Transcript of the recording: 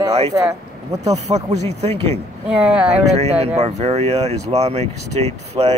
Knife. Yeah. What the fuck was he thinking? Yeah, I read that. Train in Bavaria, Islamic State flag.